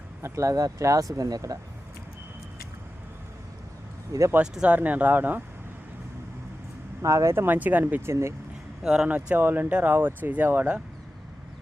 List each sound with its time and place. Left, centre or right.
0.2 s speech: right
4.1 s speech: right
4.6 s speech: right
7.0 s speech: right
7.4 s speech: right
8.8 s speech: centre
9.0 s speech: right